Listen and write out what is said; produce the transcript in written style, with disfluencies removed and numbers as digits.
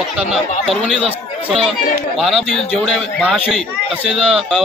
भक्तांना सर्वांनीच भारतातील जेवढे महाश्री तसेच.